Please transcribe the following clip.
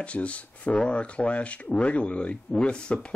Matches, Ferrara clashed regularly with the